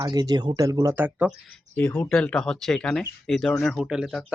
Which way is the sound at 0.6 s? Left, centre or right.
Right.